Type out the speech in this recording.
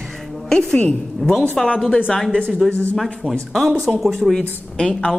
Enfim, vamos falar do design desses dois smartphones. Ambos são construídos em